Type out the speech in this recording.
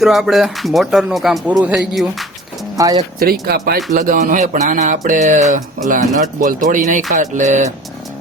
મિત્રો, આપણે મોટરનું કામ પૂરું થઈ ગયું. આ એક ત્રિકા પાઇપ લગાવવાનો છે, પણ આના આપણે ઓલા નટ બોલ તોડી નાખ્યા એટલે.